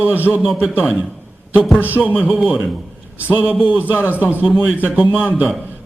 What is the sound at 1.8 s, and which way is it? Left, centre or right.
Speech, right.